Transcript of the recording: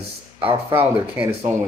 Our founder, Candace Owens,